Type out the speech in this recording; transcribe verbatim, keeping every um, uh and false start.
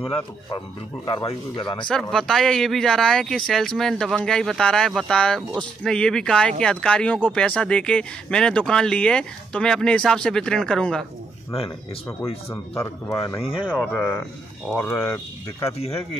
मिला तो बिल्कुल कार्रवाई हुई, वैधानिक। सर, बताया ये भी जा रहा है कि सेल्समैन दबंगाई बता रहा है, बता उसने ये भी कहा है कि अधिकारियों को पैसा देके मैंने दुकान ली है तो मैं अपने हिसाब से वितरण करूंगा। नहीं नहीं, इसमें कोई तर्क नहीं है। और और दिक्कत ये है कि।